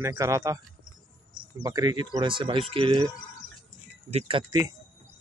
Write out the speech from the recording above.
मैंने करा था बकरी की, थोड़े से भाई उसके लिए दिक्कत थी।